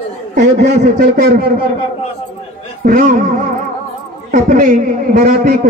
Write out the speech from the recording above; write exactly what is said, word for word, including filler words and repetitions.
अयोध्या से चलकर राम अपने बाराती को।